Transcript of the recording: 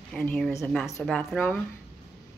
And here is a master bathroom.